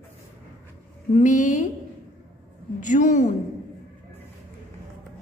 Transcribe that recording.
May, June.